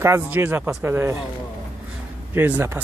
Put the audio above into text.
Газ ҷои запаска да. Ҷои запас.